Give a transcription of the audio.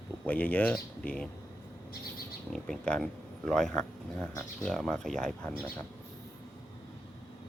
ปลูกไว้เยอะๆดี นี่เป็นการรอยหักนะหักเพื่อมาขยายพันธุ์นะครับ